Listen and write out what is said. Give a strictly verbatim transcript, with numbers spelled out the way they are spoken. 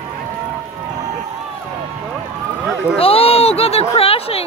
Oh, God, they're crashing.